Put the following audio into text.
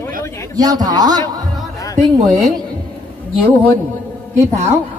Giao Thỏ, Tiên Nguyễn, Diệu Huỳnh, Kim Thảo.